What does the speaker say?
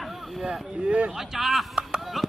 นี่แหละดี ร้อยจ้า